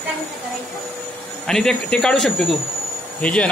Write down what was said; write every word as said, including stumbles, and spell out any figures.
आणि ते ते काढू शकते तू, हे जे आहे ना.